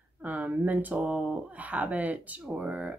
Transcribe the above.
mental habit or